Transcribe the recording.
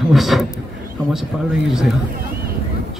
한 번씩 팔로잉 해주세요.